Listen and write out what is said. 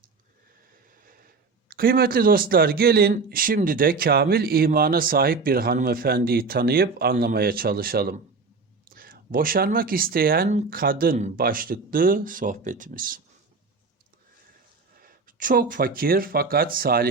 Kıymetli dostlar, gelin şimdi de kamil imana sahip bir hanımefendiyi tanıyıp anlamaya çalışalım. Boşanmak isteyen kadın başlıklı sohbetimiz. Çok fakir fakat salih.